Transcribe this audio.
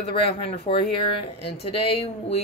The Railfinder 4 here, and today we